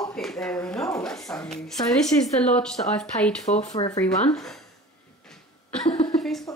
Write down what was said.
There and all, that's unusual. So this is the lodge that I've paid for everyone. It's got